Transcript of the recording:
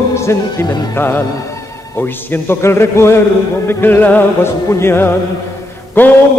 Sentimental. Hoy siento que el recuerdo me clava su puñal. Como